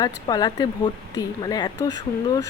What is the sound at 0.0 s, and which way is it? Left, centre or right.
Speech, centre.